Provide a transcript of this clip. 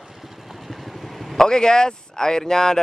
Oke guys, akhirnya.